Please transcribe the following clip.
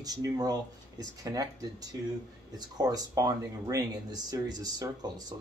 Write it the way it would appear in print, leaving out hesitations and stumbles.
Each numeral is connected to its corresponding ring in this series of circles. So